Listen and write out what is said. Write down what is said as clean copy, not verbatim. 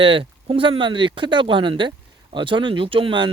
홍산 마늘이 크다고 하는데 저는 육종만.